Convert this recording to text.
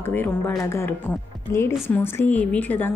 ரொம்ப அழகாக இருக்கும். லேடிஸ் மோஸ்ட்லி வீட்டில் தாங்க.